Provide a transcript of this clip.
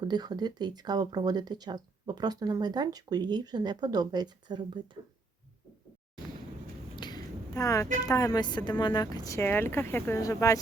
Куди ходити і цікаво проводити час, бо просто на майданчику їй вже не подобається це робити. Так, катаємось, сидимо на качельках, як ви вже бачите.